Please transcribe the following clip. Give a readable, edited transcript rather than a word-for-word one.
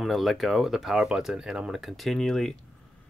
I'm going to let go of the power button and I'm going to continually.